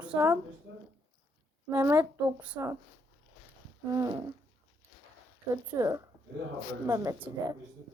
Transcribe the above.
90. Mehmet 90. Kötü. Mehmet ile.